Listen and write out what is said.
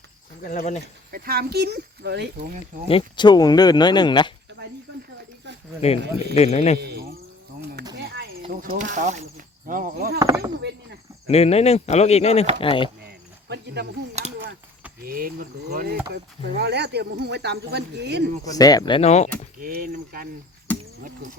ทำกันแล้วบัดนี้ ไปถามกินบ่ลิ สูงยังสูง ยังสูง ลื่นหน่อยหนึ่งนะ สบายดีก่อน สบายดีก่อน ลื่น ลื่นหน่อยหนึ่ง สูง สูง สูง สูง เอา เอาออก กินข้าวยังมื้อเว็นนี่นะ ลื่นหน่อยหนึ่ง เอาลงอีกหน่อยหนึ่ง ไอ้ เพิ่นกินตำบักหุ่งนำอยู่ว่า กินหมดทุกคน ข่อยว่าแล้วเตรียมบักหุ่งไว้ตำสู่เพิ่นกิน แซ่บแล้วเนาะ กินนำกันหมดทุก